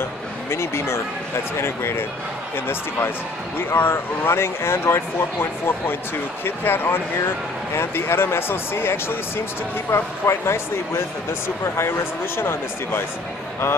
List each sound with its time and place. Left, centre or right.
0.5 s speech: left
11.6 s speech: left